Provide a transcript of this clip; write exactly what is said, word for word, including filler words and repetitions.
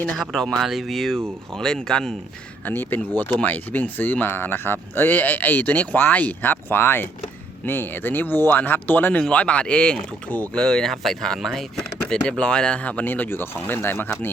นี่นะครับเรามารีวิวของเล่นกัน อันนี้เป็นวัวตัวใหม่ที่เพิ่งซื้อมานะครับ เอ้ยไอ้ไอ้ตัวนี้ควายครับควาย นี่ไอ้ตัวนี้วัวนะครับตัวละ หนึ่งร้อย บาทเองถูกๆเลยนะครับ ใส่ถ่านมาให้เสร็จเรียบร้อยแล้วนะครับ วันนี้เราอยู่กับของเล่นอะไรบ้างครับนี่